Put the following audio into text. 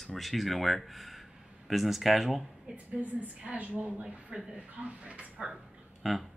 Where she's going to wear business casual? It's business casual, like for the conference part. Huh.